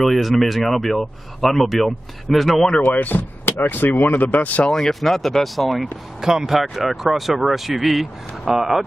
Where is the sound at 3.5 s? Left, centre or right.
Left.